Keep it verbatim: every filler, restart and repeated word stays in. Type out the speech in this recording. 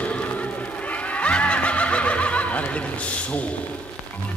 Where there's not a living soul.